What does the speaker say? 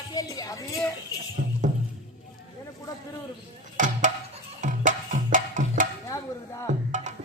அப்படியே எனக்கு கூட பிரிவு இருக்குது, ஞாபகம் இருக்குதா?